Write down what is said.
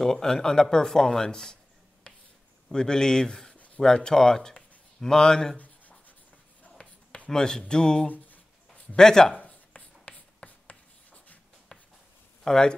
So, and under performance, we believe we are taught man must do better. All right.